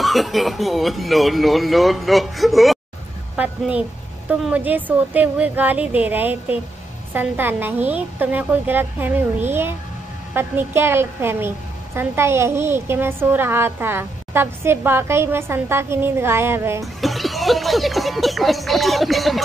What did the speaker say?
No, no, no, no. पत्नी, तुम मुझे सोते हुए गाली दे रहे थे। संता, नहीं, तुम्हें कोई गलतफहमी हुई है। पत्नी, क्या गलतफहमी? संता, यही कि मैं सो रहा था। तब से वाकई में संता की नींद गायब है।